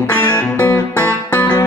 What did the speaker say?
(no speech)